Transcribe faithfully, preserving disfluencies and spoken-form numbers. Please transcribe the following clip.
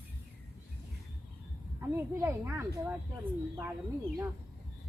อันนี้คือได้งามแต่ว่าต้นบารมีเนาะ